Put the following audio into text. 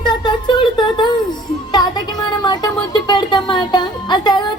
తాత చూడు తాత, తాతకి మనం అట్ట ముద్దు పెడతామాట. ఆ తర్వాత.